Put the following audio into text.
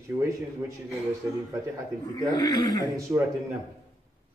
Situations, which is, as I said, in Fatihat al-Kitab and in Surah An-Naml.